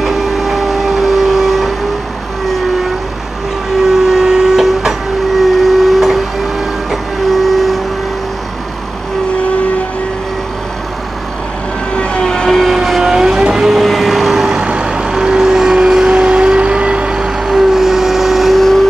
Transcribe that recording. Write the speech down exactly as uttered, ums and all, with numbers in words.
(no speech)